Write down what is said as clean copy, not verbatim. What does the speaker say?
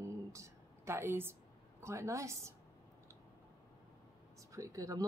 And that is quite nice. It's pretty good. I'm not